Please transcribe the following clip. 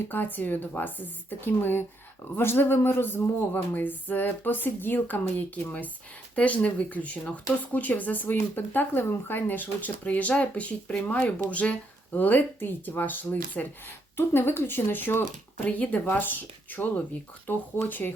Комунікацією до вас, з такими важливими розмовами, з посиділками якимись, теж не виключено. Хто скучив за своїм пентакливим, хай найшвидше приїжджає, пишіть, приймаю, бо вже летить ваш лицар. Тут не виключено, що приїде ваш чоловік. Хто хоче і